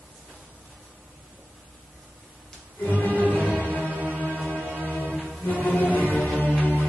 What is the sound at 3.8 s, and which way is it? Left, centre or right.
Music, right.